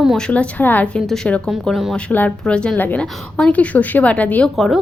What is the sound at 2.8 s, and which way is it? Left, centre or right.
Speech, left.